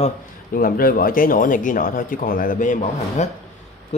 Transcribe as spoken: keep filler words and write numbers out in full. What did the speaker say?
Thôi, đừng làm rơi vỡ cháy nổ này kia nọ thôi, chứ còn lại là bên em bảo hành hết.